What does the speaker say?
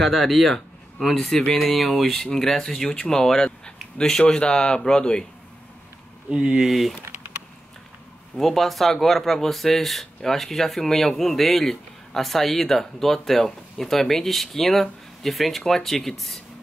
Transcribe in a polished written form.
Escadaria onde se vendem os ingressos de última hora dos shows da Broadway. E vou passar agora para vocês, eu acho que já filmei em algum dele, a saída do hotel. Então é bem de esquina, de frente com a Tickets.